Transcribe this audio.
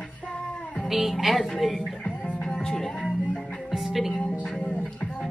Ain't as layered today. It's fitting.